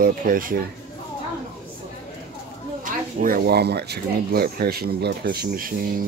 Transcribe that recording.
Blood pressure. We're at Walmart checking the blood pressure and the blood pressure machine.